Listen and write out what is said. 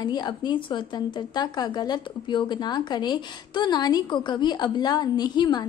अपनी स्वतंत्रता का गलत उपयोग ना करे तो नारी को कभी अबला नहीं माना।